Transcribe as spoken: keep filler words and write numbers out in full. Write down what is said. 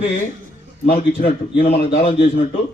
మనకి ఇచ్చినట్టు, ఈయన మనకు దానం చేసినట్టు.